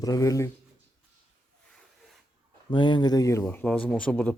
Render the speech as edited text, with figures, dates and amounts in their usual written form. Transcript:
Bura verilib. Müəyyən qədər yer var. Lazım olsa burada.